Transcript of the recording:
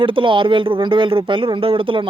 విడతలో 6,000 2,000 రూపాయలు, రెండో విడతలో